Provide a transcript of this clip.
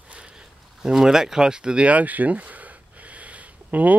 And we're that close to the ocean.